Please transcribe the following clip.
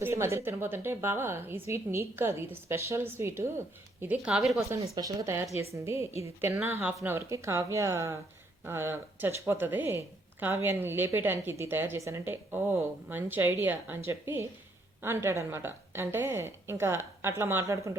మధ్యలో తినబోతుంటే, బావా ఈ స్వీట్ నీకు కాదు, ఇది స్పెషల్ స్వీటు, ఇది కావ్య కోసం నేను స్పెషల్గా తయారు చేసింది, ఇది తిన్న హాఫ్ అన్ అవర్కి కావ్య చచ్చిపోతుంది, కావ్యాన్ని లేపేయడానికి ఇది తయారు చేశానంటే, ఓ మంచి ఐడియా అని చెప్పి అంటాడనమాట. అంటే ఇంకా అట్లా మాట్లాడుకుంటూ.